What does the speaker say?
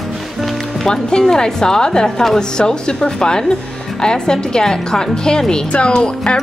One thing that I saw that I thought was so super fun, I asked them to get cotton candy. So